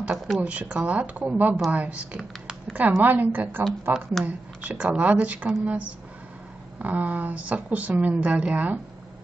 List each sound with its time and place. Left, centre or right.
0.4 s speech: centre